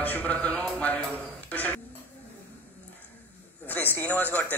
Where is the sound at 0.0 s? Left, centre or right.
Left.